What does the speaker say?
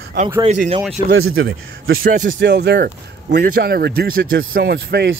I'm crazy. No one should listen to me. The stress is still there. When you're trying to reduce it to someone's face.